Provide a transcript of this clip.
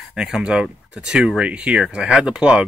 And it comes out to 2 right here because I had the plug.